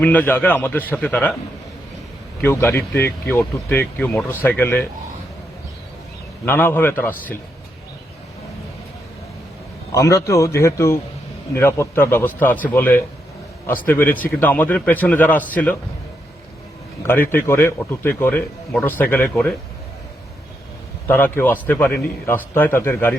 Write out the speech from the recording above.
বিভিন্ন জায়গায় আমাদের সাথে তারা কেউ গাড়িতে, কেউ অটোতে, কেউ মোটরসাইকেলে নানাভাবে তারা আসছিল। আমরা তো যেহেতু নিরাপত্তা ব্যবস্থা আছে বলে আসতে পেরেছি, কিন্তু আমাদের পেছনে যারা আসছিল গাড়িতে করে, অটোতে করে, মোটরসাইকেলে করে, তারা কেউ আসতে পারেনি। রাস্তায় তাদের গাড়ি।